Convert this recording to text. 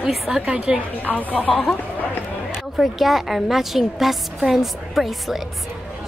We suck at drinking alcohol. Don't forget our matching best friends bracelets.